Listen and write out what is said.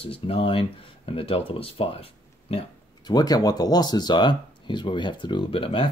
Is 9, and the delta was 5. Now, to work out what the losses are, here's where we have to do a little bit of math.